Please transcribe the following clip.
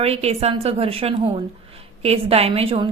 केसांचं घर्षण होऊन केस डॅमेज होऊन.